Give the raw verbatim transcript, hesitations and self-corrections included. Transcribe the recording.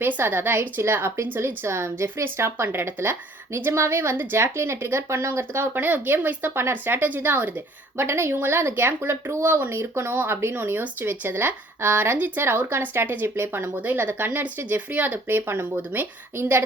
பேசாத, அதான் ஆயிடுச்சுல அப்படின்னு சொல்லி ஜ- ஜெஃப்ரியை ஸ்டாப் பண்ணுற இடத்துல நிஜமாவே வந்து ஜாக்லினை ட்ரிகர் பண்ணுங்கிறதுக்காக அவர் பண்ண கேம் வைஸ் தான் பண்ணார், ஸ்ட்ராட்டஜி தான் வருது. பட் ஆனால் இவங்கெல்லாம் அந்த கேம்குள்ளே ட்ரூவாக ஒன்று இருக்கணும் அப்படின்னு ஒன்று யோசிச்சு வச்சதில் ரஞ்சித் சார் அவருக்கான ஸ்ட்ராட்டஜி ப்ளே பண்ணும்போதோ இல்லை அதை கண்ணடிச்சிட்டு ஜெஃப்ரியோ அதை ப்ளே பண்ணும்போதுமே இந்த இடத்துல.